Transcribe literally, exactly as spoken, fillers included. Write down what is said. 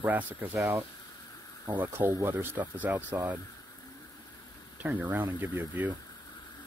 Brassicas out. All the cold weather stuff is outside. Turn you around and give you a view.